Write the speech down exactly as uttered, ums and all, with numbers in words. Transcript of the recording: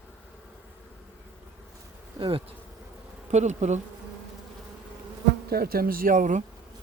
Evet. Pırıl pırıl. Tertemiz yavru.